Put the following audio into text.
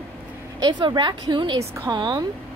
If a raccoon is calm,